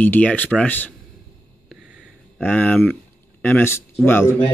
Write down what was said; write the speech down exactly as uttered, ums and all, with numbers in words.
D Express. Um, M S, well,